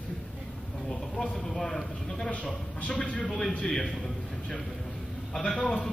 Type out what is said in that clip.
Вот, вопросы бывают тоже. Ну хорошо. А что бы тебе было интересно, допустим, чем заниматься? А так у вас тут.